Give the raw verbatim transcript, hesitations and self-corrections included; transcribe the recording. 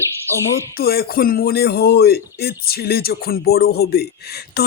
আমার তো এখন মনে হয় এর ছেলে যখন বড় হবে।